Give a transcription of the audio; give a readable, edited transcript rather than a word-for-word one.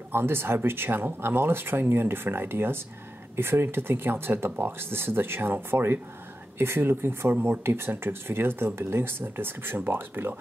On this hybrid channel, I'm always trying new and different ideas. If you're into thinking outside the box, this is the channel for you. If you're looking for more tips and tricks videos, there will be links in the description box below.